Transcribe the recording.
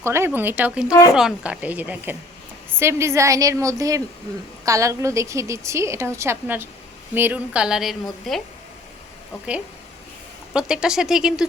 করা এবং এটাও কিন্তু ফ্রন্ট কাট। এই যে দেখেন, সেম ডিজাইনের মধ্যে কালারগুলো দেখিয়ে দিচ্ছি। এটা হচ্ছে আপনার মেরুন কালারের মধ্যে। ওকে, প্রত্যেকটার সাথেই কিন্তু।